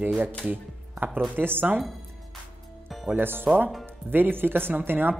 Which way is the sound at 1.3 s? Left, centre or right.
Right.